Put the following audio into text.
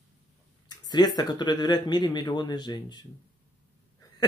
Средства, которые доверяют в мире миллионы женщин.